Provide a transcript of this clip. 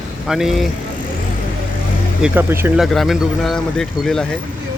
आणि एका पेशंटला ग्रामीण रुग्णालयामध्ये ठेवलेलं आहे.